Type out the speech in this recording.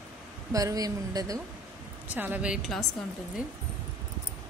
బరువు ఏమి ఉండదు, చాలా వెయిట్ లాస్గా ఉంటుంది.